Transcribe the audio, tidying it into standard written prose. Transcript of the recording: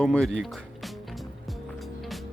Рік.